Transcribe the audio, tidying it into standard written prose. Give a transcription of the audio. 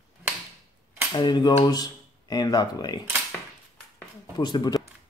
And it goes in that way. Push the button.